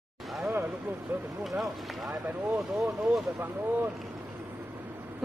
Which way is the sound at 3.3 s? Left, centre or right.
Right.